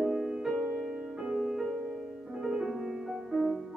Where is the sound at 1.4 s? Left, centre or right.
Centre.